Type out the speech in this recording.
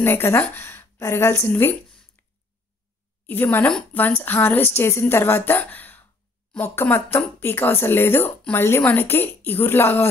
ఉన్నాయి కదా పెరగాల్సినవి. ఇవి మనం వన్స్ హార్వెస్ట్ చేసిన తర్వాత మొక్క మొత్తం పీక అవసరం లేదు, మళ్ళీ మనకి ఇగురులాగా.